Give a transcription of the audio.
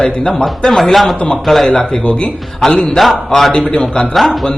ಪಂಚಾಯತಿಂದ ಮತ್ತೆ ಮಹಿಳಾ ಮತ್ತು ಮಕ್ಕಳ ಇಲಾಖೆಗೆ ಹೋಗಿ ಅಲ್ಲಿಂದ DBT ಮುಖಾಂತರ.